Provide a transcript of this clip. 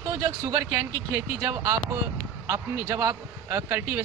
तो जब sugar cane की खेती जब आप कल्टीवेशन।